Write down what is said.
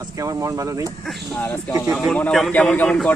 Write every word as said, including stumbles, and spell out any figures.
আজকে আমার মন ভালো নেই। আর আজকে আমার মন আমার কেমন কেমন।